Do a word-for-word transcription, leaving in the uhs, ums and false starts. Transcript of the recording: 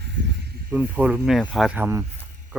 รุ่นพ่อรุ่นแม่พาทำ